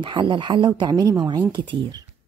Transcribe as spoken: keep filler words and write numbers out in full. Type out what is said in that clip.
حله لحله وتعملي مواعين كتير.